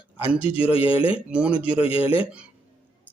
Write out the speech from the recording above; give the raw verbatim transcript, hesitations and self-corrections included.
அஞ்சு ஜீரோ ஏழு மூணு ஜீரோ ஏழு.